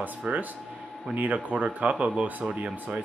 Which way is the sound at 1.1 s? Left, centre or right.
Right.